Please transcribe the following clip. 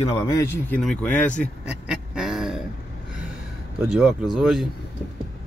Novamente, quem não me conhece. Tô de óculos hoje.